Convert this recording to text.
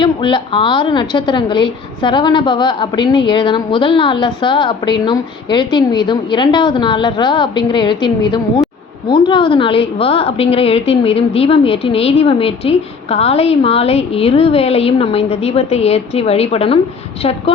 உள்ள 6 நட்சத்திரங்களில் சரவணபவ அப்படின்னு எழுதணும். முதல் நாளில் ச அப்படின்னும் எழுத்தின் மீதும், இரண்டாவது நாளில் ர அப்படிங்கிற எழுத்தின் மீதும், மூன்றாவது நாளில் வ அப்படிங்கிற எழுத்தின் மீதும் தீபம் ஏற்றி நெய் தீபம் ஏற்றி காலை மாலை இரு வேளையும் நம்ம இந்த தீபத்தை ஏற்றி வழிபடணும். ஷட்கோண.